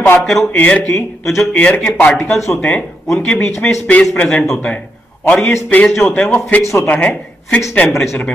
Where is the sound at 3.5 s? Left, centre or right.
Centre.